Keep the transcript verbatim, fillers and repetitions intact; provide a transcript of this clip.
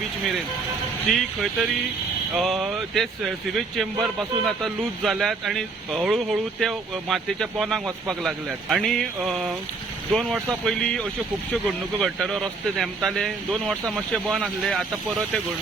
बीच मेरेन ती खंय तरी अ, ते सिवेज चेंबर पासून आतां लूज जाल्यात आनी हळू हळू ते मातयेच्या पोनाक वचपाक लागल्यात. आनी अ, दोन वर्सां पयलीं अश्यो खुबश्यो घडणुको घडटाल्यो, रस्ते नेमताले. दोन वर्सां मातशे बंद आसले, आतां परत ते घडणुको.